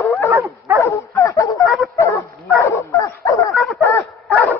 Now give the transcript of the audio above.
Good boy. Good boy.